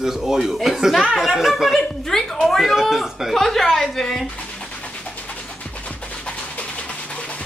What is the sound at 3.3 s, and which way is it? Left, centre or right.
Speech, centre.